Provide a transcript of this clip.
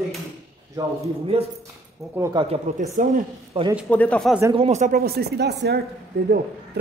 Aqui, já ao vivo mesmo. Vamos colocar aqui a proteção, né? Pra gente poder tá fazendo, que eu vou mostrar pra vocês que dá certo, entendeu?